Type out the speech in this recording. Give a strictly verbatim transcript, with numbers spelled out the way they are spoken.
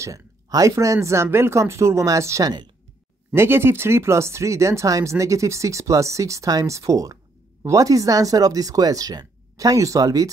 Hi friends and welcome to TurboMath channel. Negative three plus three then times negative six plus six times four. What is the answer of this question? Can you solve it?